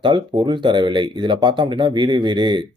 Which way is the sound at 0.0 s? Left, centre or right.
Centre.